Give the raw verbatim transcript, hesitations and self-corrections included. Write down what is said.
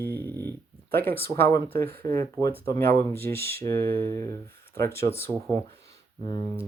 I tak jak słuchałem tych płyt, to miałem gdzieś w trakcie odsłuchu mm,